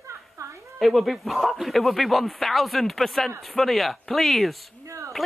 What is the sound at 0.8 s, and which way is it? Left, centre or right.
A man's voice, centre.